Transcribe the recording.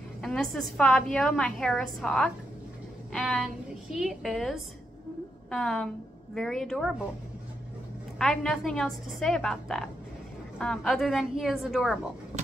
And this is Fabio, my Harris hawk, and he is very adorable. I have nothing else to say about that, other than he is adorable.